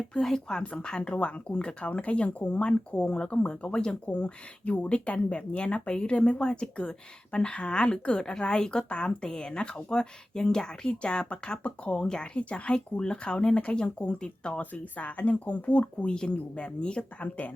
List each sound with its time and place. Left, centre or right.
0.1 s speech: centre
14.6 s speech: left
16.1 s speech: left
17.2 s speech: left